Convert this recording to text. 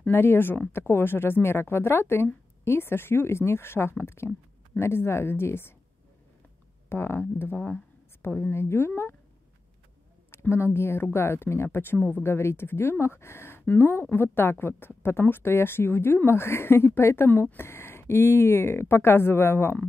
Нарежу такого же размера квадраты и сошью из них шахматки. Нарезаю здесь по 2,5 дюйма. Многие ругают меня, почему вы говорите в дюймах. Ну, вот так вот, потому что я шью в дюймах, и поэтому и показываю вам.